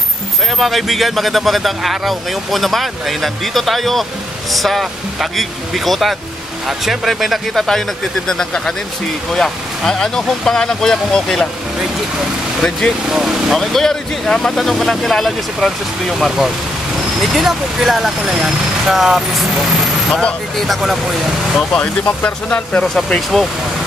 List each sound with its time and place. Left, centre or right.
0.6 s speech: centre
13.1 s speech: centre
20.1 s speech: centre
21.7 s speech: centre